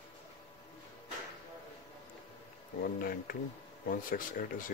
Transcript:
192.168.